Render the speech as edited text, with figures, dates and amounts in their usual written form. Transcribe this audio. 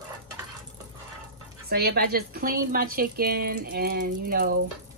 So yep, I just cleaned my chicken and, you know,